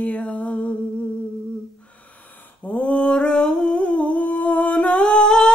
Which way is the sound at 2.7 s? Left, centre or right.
Left.